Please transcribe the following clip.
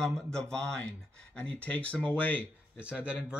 the vine, and he takes them away. It said that in verse